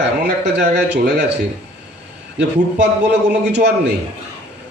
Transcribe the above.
এমন একটা জায়গায় চলে গেছে যে ফুটপাত বলে কোনো কিছু আর নেই।